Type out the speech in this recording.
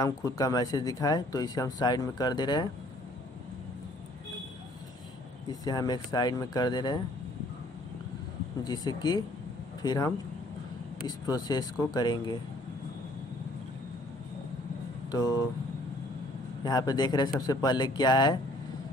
हम खुद का मैसेज दिखाए, तो इसे हम साइड में कर दे रहे हैं, इसे हम एक साइड में कर दे रहे हैं, जिसे कि फिर हम इस प्रोसेस को करेंगे। तो यहाँ पे देख रहे हैं सबसे पहले क्या है।